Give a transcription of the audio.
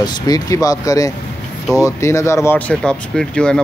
Speed की बात करें तो 3000 वाट से टॉप स्पीड जो है ना।